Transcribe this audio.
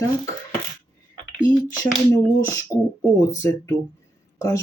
Так, і чайну ложку оцету.